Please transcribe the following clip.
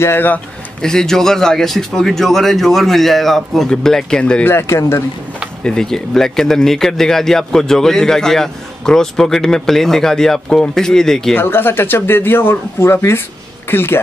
जाएगा। ऐसे जोगर्स आ गया, 6 पॉकेट जोगर है, जोगर मिल जाएगा आपको। ब्लैक के अंदर ही। ब्लैक के अंदर ही। ये देखिए ब्लैक के अंदर नेकेड दिखा दिया आपको, जोगर दिखा दिया, क्रॉस पॉकेट में प्लेन दिखा दिया आपको। ये देखिए हल्का सा टचअप दे दिया और पूरा पीस खिल के।